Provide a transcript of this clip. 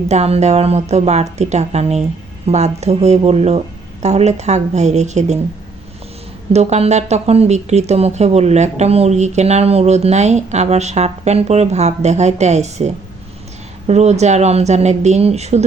দাম দেওয়ার মতো বাড়তি টাকা নেই। বাধ্য হয়ে বলল, তাহলে থাক ভাই, রেখে দিন। দোকানদার তখন বিকৃত মুখে বলল, একটা মুরগি কেনার মুরদ নাই, আবার শার্ট প্যান্ট পরে ভাব দেখাইতে আইছে। রোজা রমজানের দিন শুধু।